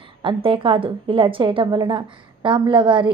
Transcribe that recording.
అంతేకాదు, ఇలా చేయటం వలన రాముల వారి.